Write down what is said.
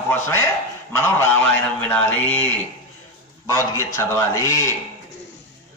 కోసమే మనం రామాయణం వినాలి, భగవద్గీత చదవాలి.